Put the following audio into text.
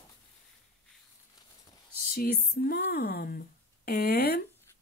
She's mom. M.